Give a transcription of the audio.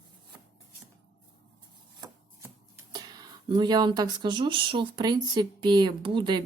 Ну, я вам так скажу, що, в принципі, буде.